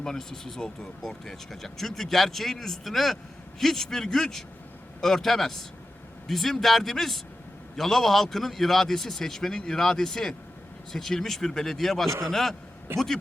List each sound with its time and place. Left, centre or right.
0.0 s a man's voice: centre
12.9 s a man's voice: right